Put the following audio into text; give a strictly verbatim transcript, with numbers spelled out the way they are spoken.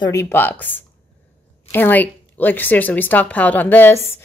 thirty bucks. And like, like seriously, we stockpiled on this.